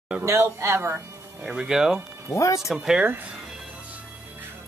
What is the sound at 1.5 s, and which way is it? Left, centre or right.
Speech, centre.